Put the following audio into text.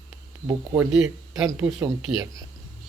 บุคคลที่ท่านผู้ทรงเกียรติ